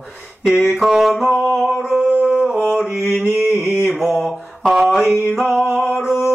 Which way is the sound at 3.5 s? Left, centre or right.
Left.